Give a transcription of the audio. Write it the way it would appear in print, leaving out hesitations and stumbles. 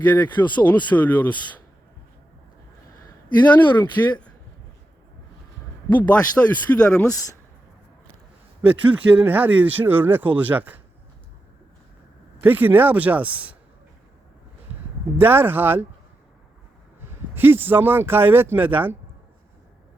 Gerekiyorsa onu söylüyoruz. İnanıyorum ki bu başta Üsküdar'ımız ve Türkiye'nin her yeri için örnek olacak. Peki ne yapacağız? Derhal hiç zaman kaybetmeden.